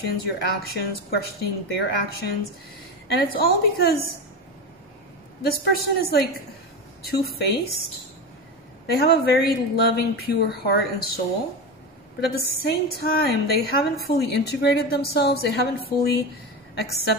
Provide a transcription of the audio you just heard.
Your actions, questioning their actions. And it's all because this person is like two-faced. They have a very loving, pure heart and soul, but at the same time, they haven't fully integrated themselves. They haven't fully accepted.